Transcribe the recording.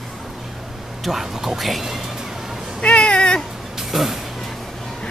Do I look okay? Eh.